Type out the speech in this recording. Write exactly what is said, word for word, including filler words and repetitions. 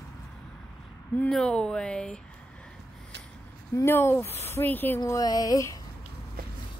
No way. No freaking way.